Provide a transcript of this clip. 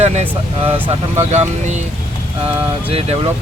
અને સાઠંબા ગામની જે ડેવલપ.